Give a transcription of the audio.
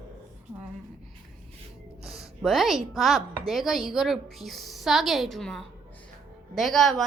뭐야, 이 밥. 내가 이거를 비싸게 해주마. 내가.